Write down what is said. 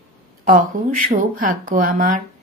অহো সৌভাগ্য আমার।